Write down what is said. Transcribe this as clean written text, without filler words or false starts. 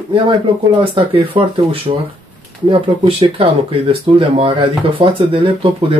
Mi-a mai plăcut la asta că e foarte ușor. Mi-a plăcut și ecranul, că e destul de mare, adică față de laptopul de